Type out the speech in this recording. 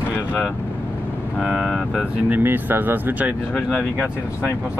Że to jest w innym miejscu, a zazwyczaj jeżeli chodzi o nawigację, to czasami po prostu.